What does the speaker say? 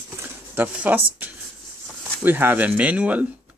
The first, we have a manual.